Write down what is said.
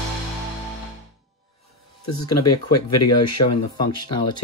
This is going to be a quick video showing the functionality